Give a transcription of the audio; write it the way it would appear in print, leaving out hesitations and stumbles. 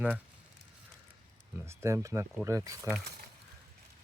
Następna kureczka.